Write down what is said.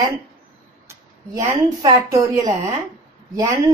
N ஃபேக்டோரியலை n.